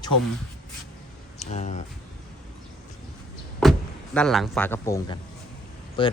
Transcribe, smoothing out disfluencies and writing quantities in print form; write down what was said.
ชม ด้านหลังฝากระโปรงกัน เปิด